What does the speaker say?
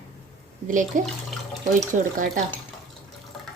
ഇതിലേക്ക് ഒഴിച്ചു കൊടുക്കാം കേട്ടോ.